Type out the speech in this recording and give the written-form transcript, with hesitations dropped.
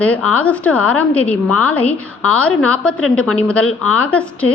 August 6ஆம் தேதி மாலை 6:42 மணி முதல் ஆகஸ்ட்